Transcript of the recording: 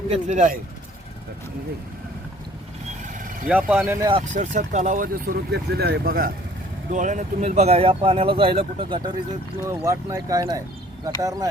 घेतलेले आहे. या पाण्याने अक्षरशः तलावाचे स्वरूप घेतलेले आहे. बघा, डोळ्याने तुम्हीच बघा, या पाण्याला जायला कुठं गटारीचं वाट नाही, काय नाही, गटार नाही.